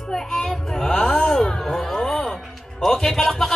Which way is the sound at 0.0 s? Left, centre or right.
Centre.